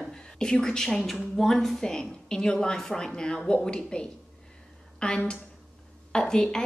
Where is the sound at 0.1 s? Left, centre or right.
Centre.